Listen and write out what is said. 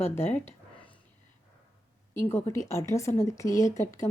For that. ఇంకొకటి address అన్నది clear కట్గా.